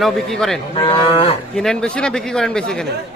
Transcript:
বিক্রি করেন? কিনেন বেশি না বিক্রি করেন বেশি এখানে?